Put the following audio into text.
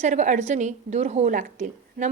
सर्व अडचणी दूर होऊ लागतील.